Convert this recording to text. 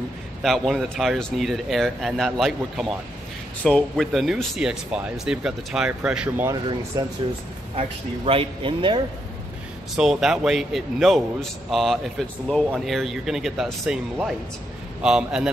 That one of the tires needed air and that light would come on. So with the new CX-5s, they've got the tire pressure monitoring sensors actually right in there. So that way it knows if it's low on air, you're gonna get that same light. And then